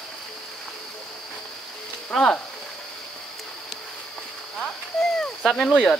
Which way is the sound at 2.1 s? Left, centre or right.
Centre.